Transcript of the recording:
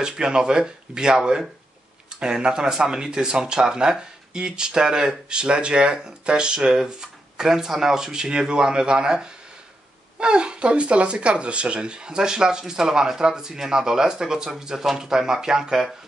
Pionowy, biały, natomiast same nity są czarne i cztery śledzie też wkręcane, oczywiście nie wyłamywane. To instalacja kart rozszerzeń. Zasilacz instalowany tradycyjnie na dole. Z tego co widzę, to on tutaj ma piankę.